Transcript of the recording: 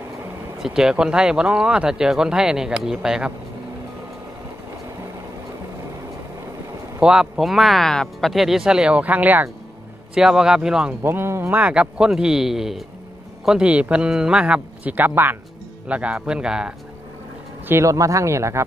สิเจอคนไทยบ่น้อ ถ้าเจอคนไทยนี่ก็ดีไปครับ เพราะว่าผมมาประเทศอิสราเอลครั้งแรก เชื่อบ่ครับพี่น้อง ผมมากับคนที่เพิ่นมาฮับสิกลับบ้าน แล้วก็เพิ่นก็ขี่รถมาทางนี้แหละครับ